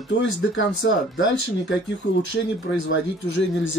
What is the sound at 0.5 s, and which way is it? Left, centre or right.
Speech, left.